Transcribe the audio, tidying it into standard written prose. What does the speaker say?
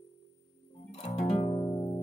(no speech)